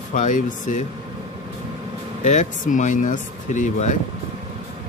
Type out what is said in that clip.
5 से x minus 3 by।